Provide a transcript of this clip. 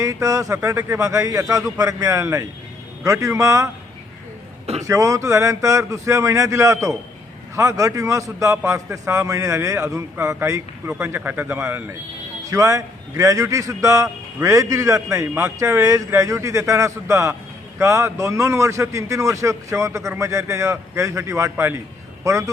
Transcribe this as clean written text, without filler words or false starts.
तर 17% महागाई याचा अजून फरक मिळाला नाही. गट विमा सेवानिवृत्त झाल्यानंतर दुसऱ्या महिन्यात दिला जातो. हा गट विमासुद्धा 5 ते 6 महिने झाले, अजून काही लोकांच्या खात्यात जमा झाला नाही. शिवाय ग्रॅज्युटीसुद्धा वेळेत दिली जात नाही. मागच्या वेळेस ग्रॅज्युटी देतानासुद्धा का 2-2 वर्ष, 3-3 वर्ष सेवानिवृत्त कर्मचारी त्याच्या ग्रॅज्युटीसाठी वाट पाहिली, परंतु.